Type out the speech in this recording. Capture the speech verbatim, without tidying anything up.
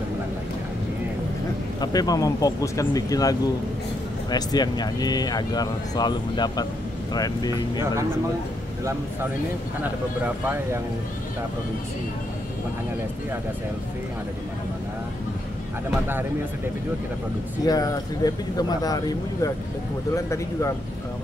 Menang lagi. Amin. Tapi emang memfokuskan bikin lagu Lesti yang nyanyi agar selalu mendapat trending. Ya kan memang dalam setahun ini kan ada beberapa yang kita produksi. Bukan hanya Lesti, ada Selfie yang ada di mana-mana. Ada Mataharimu yang Sri Devi juga kita produksi. Iya, Sri Devi juga Mataharimu juga kebetulan tadi juga.